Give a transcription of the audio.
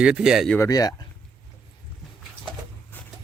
ชีวิตพี่อะอยู่แบบนี้แหละ